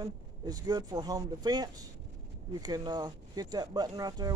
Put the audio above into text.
Is good for home defense. You can hit that button right there.